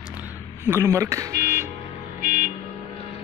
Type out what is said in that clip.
Gulmarg.